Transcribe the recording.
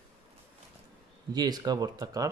ये इसका वृत्ताकार।